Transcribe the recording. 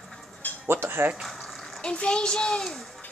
What the heck? Invasion!